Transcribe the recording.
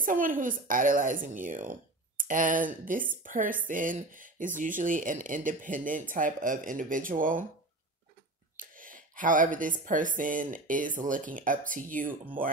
Someone who's idolizing you. And this person is usually an independent type of individual. However, this person is looking up to you more.